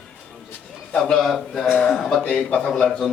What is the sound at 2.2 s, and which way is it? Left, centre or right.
Speech, left.